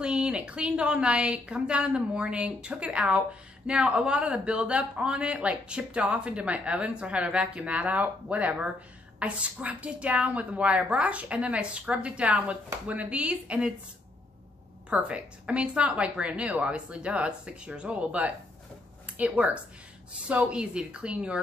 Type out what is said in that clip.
Clean. It cleaned all night, come down in the morning, took it out. Now, a lot of the buildup on it, like chipped off into my oven, so I had to vacuum that out, whatever. I scrubbed it down with a wire brush, and then I scrubbed it down with one of these, and it's perfect. I mean, it's not like brand new, obviously, duh, it's 6 years old, but it works. So easy to clean your